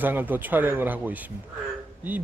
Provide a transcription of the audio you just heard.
영상을 더 촬영을 하고 있습니다. 이